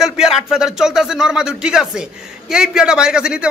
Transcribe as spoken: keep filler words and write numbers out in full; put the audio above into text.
Pair আট feather চলতেছে, নর্মাদি ঠিক আছে। এই পেয়ারটা ভাইয়ের কাছে নিতে।